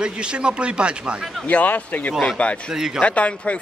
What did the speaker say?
You see my blue badge, mate? Yeah, I've seen your blue badge. There you go. That don't prove